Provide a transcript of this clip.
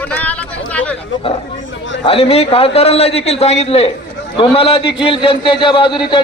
आणि मी खासदारांना देखील सांगितले, तुम्हाला देखील जनतेच्या बाजूने त्या.